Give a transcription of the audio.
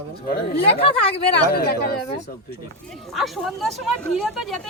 লেখা থাকবে, রাতে দেখা যাবে। আর সন্ধ্যার সময় ভিড়ে তো যেতে।